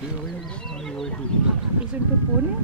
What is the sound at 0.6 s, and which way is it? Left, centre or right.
Speech, centre.